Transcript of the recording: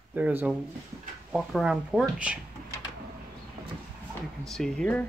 There is a walk around porch you can see here.